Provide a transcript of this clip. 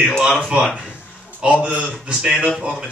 A lot of fun. All the stand-up, all the